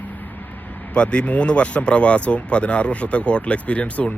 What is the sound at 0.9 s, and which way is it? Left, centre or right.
Speech, left.